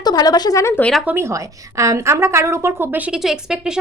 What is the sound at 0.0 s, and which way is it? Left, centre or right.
Speech, left.